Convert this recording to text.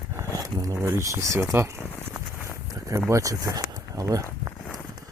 На новорічні свята. Таке бачити, але.